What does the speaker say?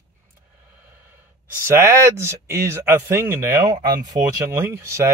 SADS is a thing now, unfortunately.